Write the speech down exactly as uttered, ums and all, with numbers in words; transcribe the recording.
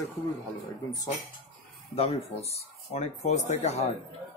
খুবই ভালো, একদম সফট, দামি ফলস। অনেক ফলস থাকে হার্ড।